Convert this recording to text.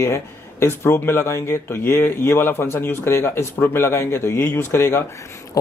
है। इस प्रोब में लगाएंगे तो ये वाला फंक्शन यूज़ करेगा, इस प्रोब में लगाएंगे तो ये यूज़ करेगा।